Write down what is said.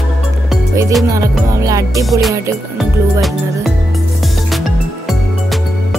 അപ്പോൾ ഇതിൽ നടക്കുമ്പോൾ നല്ല അടിപൊളിയായിട്ട് ഗ്ലൂ വരുന്നത്.